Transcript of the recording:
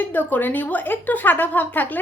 সিদ্ধ করে নিব। একটু সাদা ভাব থাকলে।